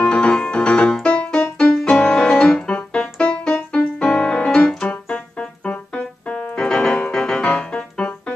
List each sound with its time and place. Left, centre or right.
0.0 s music: left
1.0 s keyboard: centre
5.7 s music: left